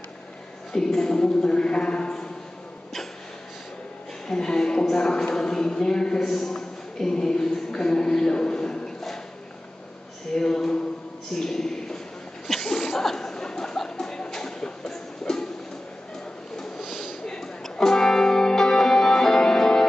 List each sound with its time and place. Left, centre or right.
0.7 s a man's voice: centre
4.3 s speech: centre
10.3 s a man's voice: centre
12.4 s a sound: centre
16.8 s a sound: centre
17.3 s music: centre